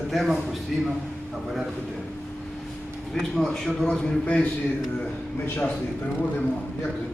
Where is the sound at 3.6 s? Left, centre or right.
Centre.